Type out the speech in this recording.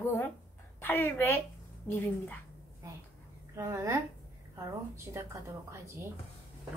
800 립입니다. 네, 그러면은 바로 시작하도록 하지.